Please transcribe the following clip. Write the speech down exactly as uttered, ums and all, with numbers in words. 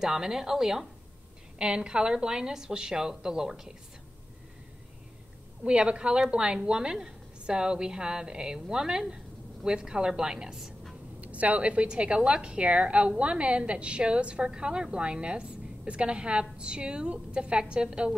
Dominant allele, and color blindness will show the lowercase. We have a colorblind woman, so we have a woman with color blindness. So if we take a look here, a woman that shows for color blindness is gonna have two defective alleles.